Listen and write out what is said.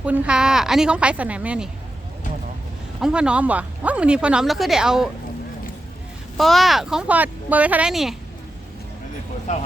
คุณค่ะ อันนี้ของไผสนามแม่นี่ ของพ่อน้อมบ่ว่ามื้อนี้พ่อน้อมแล้วคือได้เอา เพราะว่าของพ่อเบอร์ไว้เท่าไหร่นี่ อันนี้เปิดเศร้า